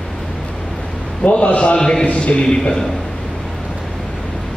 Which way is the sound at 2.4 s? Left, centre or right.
Left.